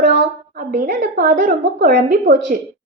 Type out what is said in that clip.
போறோம் அப்படின்னு அந்த பாதை ரொம்ப குழம்பி போச்சு.